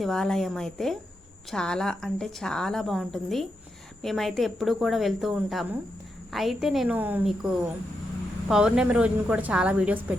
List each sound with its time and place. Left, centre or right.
0.0 s a woman's voice: centre